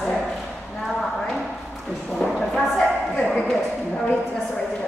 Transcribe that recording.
Now that way. This one. That's it. Good, good, good. Oh, sorry, did it.